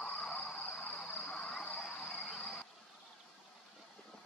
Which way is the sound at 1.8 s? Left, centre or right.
Centre.